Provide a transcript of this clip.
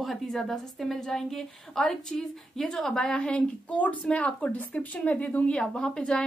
बहुत ही ज़्यादा सस्ते मिल जाएंगे। और एक चीज़, ये जो अबाया है इनकी कोड्स मैं आपको डिस्क्रिप्शन में दे दूंगी, आप वहाँ पे जाएं।